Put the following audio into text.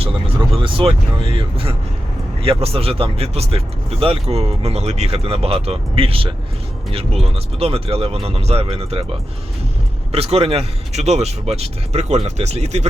Але ми зробили сотню, і я просто вже там відпустив педальку. Ми могли б їхати набагато більше, ніж було на спідометрі, але воно нам зайве і не треба. Прискорення чудове ж, ви бачите, прикольно в Теслі. І ти